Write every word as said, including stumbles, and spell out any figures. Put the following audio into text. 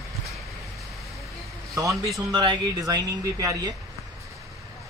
Tone भी सुंदर आएगी, डिजाइनिंग भी प्यारी है।